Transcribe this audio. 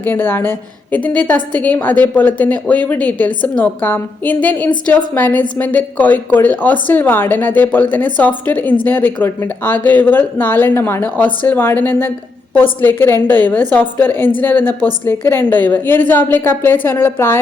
നൽകേണ്ടതാണ്. ഇതിന്റെ തസ്തികയും അതേപോലെ തന്നെ ഒഴിവ് ഡീറ്റെയിൽസും നോക്കാം. Indian institute of management കോഴിക്കോടിൽ hostel warden, അതേപോലെ തന്നെ software engineer recruitment. ആകെ ഒഴിവുകൾ നാലെണ്ണമാണ്. ഹോസ്റ്റൽ വാർഡൻ എന്ന പോസ്റ്റിലേക്ക് രണ്ട് ഒഴിവ്, സോഫ്റ്റ്വെയർ എഞ്ചിനീയർ എന്ന പോസ്റ്റിലേക്ക് രണ്ട് ഒഴിവ്. ഈ ഒരു ജോബിലേക്ക് അപ്ലൈ ചെയ്യാനുള്ള പ്രായ